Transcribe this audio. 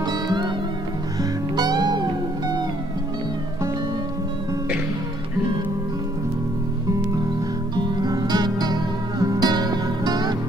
(no speech)